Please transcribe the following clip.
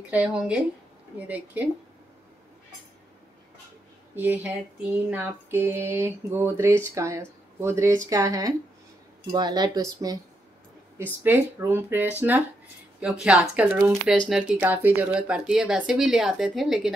देख रहे होंगे, ये देखिए, ये है 3 आपके गोदरेज का है, गोदरेज का है वॉलेट, उसमें spray room freshener, क्योंकि आजकल रूम फ्रेशनर की काफ़ी ज़रूरत पड़ती है। वैसे भी ले आते थे लेकिन।